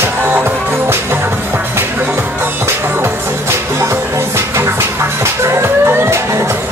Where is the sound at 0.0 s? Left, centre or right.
Right.